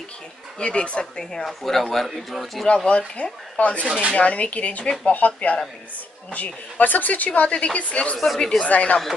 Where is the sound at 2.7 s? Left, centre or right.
Left.